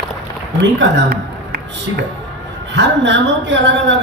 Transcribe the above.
उन्हीं का नाम शिव है। हर नामों के अलग अलग।